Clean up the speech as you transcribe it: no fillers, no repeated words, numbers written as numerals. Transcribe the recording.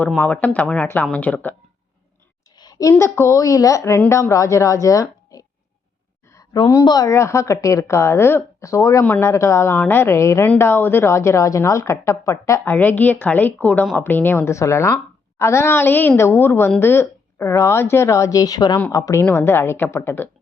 மாவட்டம் தமிழ்நாட்டில் அமைஞ்சிருக்கு. இந்த கோயிலை ரெண்டாம் ராஜராஜ ரொம்ப அழகாக கட்டியிருக்காரு. சோழ மன்னர்களாலான இரண்டாவது ராஜராஜனால் கட்டப்பட்ட அழகிய கலைக்கூடம் அப்படின்னே வந்து சொல்லலாம். அதனாலேயே இந்த ஊர் வந்து ராஜராஜேஸ்வரம் அப்படின்னு வந்து அழைக்கப்பட்டது.